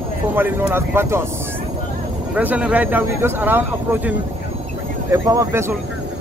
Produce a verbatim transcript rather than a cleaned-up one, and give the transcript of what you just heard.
Formerly known as Batos. Presently, right now, we're just around approaching a power vessel.